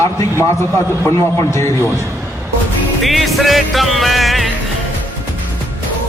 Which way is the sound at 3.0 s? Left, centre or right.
Centre.